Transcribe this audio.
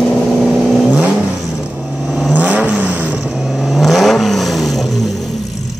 (no speech)